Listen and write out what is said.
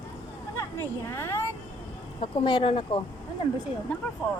Wala na yan. Ako meron ako. Ano number sa'yo? Number 4.